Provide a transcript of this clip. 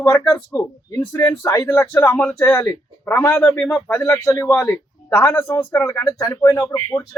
Workers కు insurance 5 లక్షలు అమలు చేయాలి. ప్రమాద బీమా 10 లక్షలు ఇవ్వాలి. దహన సంస్కరణలు అంటే చనిపోయినప్పుడు పూడ్చడానికి.